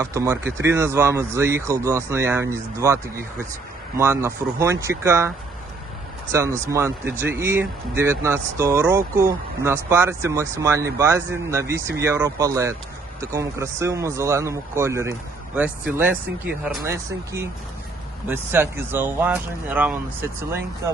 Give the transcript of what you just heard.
Автомаркет Рівне з вами. Заїхав до нас наявність два таких ось мана фургончика. Це у нас MAN TGE 19-го року на спарці, максимальній базі на 8 євро палет. В такому красивому зеленому кольорі. Весь цілесенький, гарнесенький, без всяких зауважень. Рама у нас вся ціленька.